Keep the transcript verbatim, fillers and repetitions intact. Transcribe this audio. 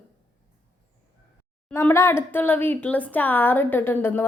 നമ്മുടെ അടുത്തുള്ള വീട്ടിൽ സ്റ്റാർ ഇട്ടിട്ടുണ്ടെന്ന്.